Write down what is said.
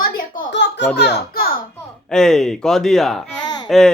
ক দিয়া। এই ক দিয়া। এই।